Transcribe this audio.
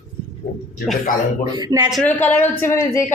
যেটা কালার করে। Natural colour হচ্ছে, মানে যে।